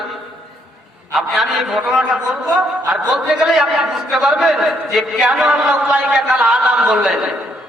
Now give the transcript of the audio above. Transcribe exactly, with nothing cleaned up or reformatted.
আপনি, আমি এই ঘটনাটা বলবো, আর বলতে গেলেই আপনি বুঝতে পারবেন যে কেন আল্লাহ উলাইকা কাল আনাম বললেন।